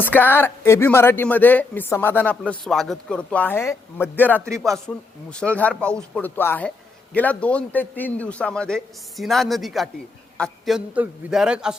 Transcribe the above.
नमस्कार, एबी मराठीमध्ये मी समाधान आपलं स्वागत करतो आहे. मध्यरात्रीपासून मुसळधार पाऊस पडतो आहे. गेल्या 2 ते 3 दिवसामध्ये सीना नदीकाठी अत्यंत विदारक असं.